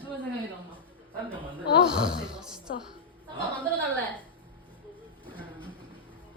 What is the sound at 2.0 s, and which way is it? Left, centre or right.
Speech, centre.